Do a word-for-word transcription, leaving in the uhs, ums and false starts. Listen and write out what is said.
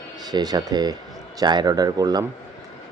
সেই সাথে চায়ের অর্ডার করলাম।